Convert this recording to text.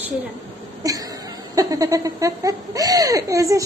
Şirin. Özün.